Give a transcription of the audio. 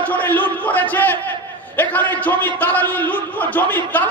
বছরে লুট করেছে। এখানে জমি দালালি লুট, জমি।